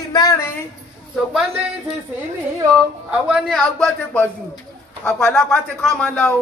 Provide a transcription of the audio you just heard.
Mẹ́rin, ṣùgbọ́n ní ìsinsìnyí nìyí o, àwọn ní ọgbọ́n ti pọ̀ jù, ọ̀pọ̀lọpọ̀ ti kọ́ ọmọ lọ o.